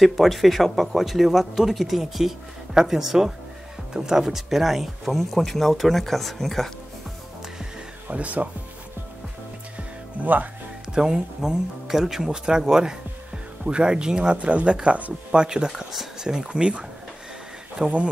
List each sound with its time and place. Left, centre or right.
0.0 s speech: centre
8.1 s speech: right
10.2 s speech: right
11.0 s speech: centre; by 15.1 s right
15.3 s speech: centre
17.8 s speech: right